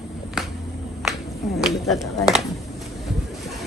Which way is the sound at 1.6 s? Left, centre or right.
Centre.